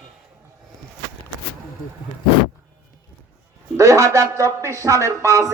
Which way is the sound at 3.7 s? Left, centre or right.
Right.